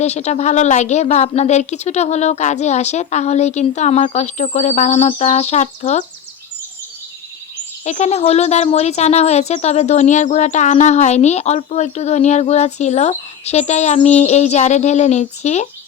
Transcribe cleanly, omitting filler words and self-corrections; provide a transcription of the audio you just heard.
সেটা ভালো লাগে বা আপনাদের কিছুটা হলেও কাজে আসে, তাহলেই কিন্তু আমার কষ্ট করে বানানোটা সার্থক। এখানে হলুদ আর মরিচ আনা হয়েছে, তবে ধনিয়ার গুঁড়াটা আনা হয়নি। অল্প একটু ধনিয়ার গুঁড়া ছিল, সেটাই আমি এই জারে ঢেলে নিচ্ছি।